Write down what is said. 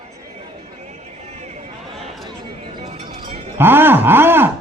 ఆ.